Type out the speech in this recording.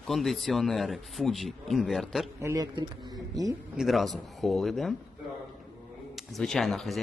Кондиціонери Fuji Inverter Electric. І відразу хол іде. Звичайно, хазяїн.